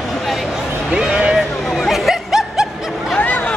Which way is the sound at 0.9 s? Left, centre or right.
Centre.